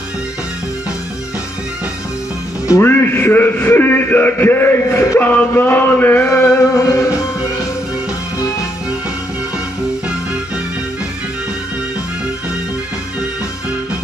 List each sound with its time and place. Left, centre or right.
2.8 s a man's voice: left
6.3 s music: left